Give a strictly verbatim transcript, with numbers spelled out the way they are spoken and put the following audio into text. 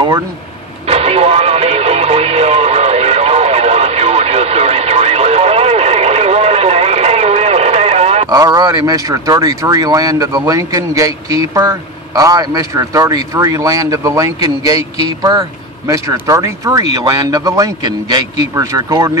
Jordan. All righty, Mister thirty-three, Land of the Lincoln, Gatekeeper. All right, Mister thirty-three, Land of the Lincoln, Gatekeeper. Mister thirty-three, Land of the Lincoln, Gatekeeper's recording.